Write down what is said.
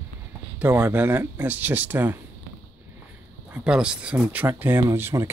Don't worry about that. That's just a ballast some track down. I just want to